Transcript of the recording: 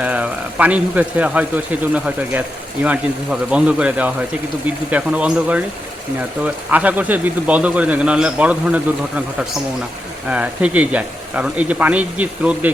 পানি ঢুকেছে হয়তো, সেজন্য হয়তো গ্যাস ইমার্জেন্সিভাবে বন্ধ করে দেওয়া হয়েছে, কিন্তু বিদ্যুৎ এখনও বন্ধ করেনি। তো আশা করছি বিদ্যুৎ বন্ধ করে দেবে, নাহলে বড় ধরনের দুর্ঘটনা ঘটার সম্ভাবনা থেকেই যায়। কারণ এই যে পানির যে স্রোত।